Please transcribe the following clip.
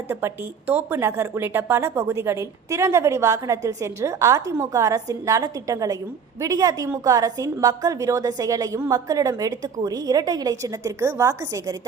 பட்டி, தோப்பு நகர் உள்ளிட்ட பல பகுதிகளில் திறந்தவெளி வாகனத்தில் சென்று அதிமுக அரசின் நலத்திட்டங்களையும் விடியா திமுக அரசின் மக்கள் விரோத செயலையும் மக்களிடம் எடுத்துக் கூறி இரட்டை இலை சின்னத்திற்கு வாக்கு சேகரித்தார்.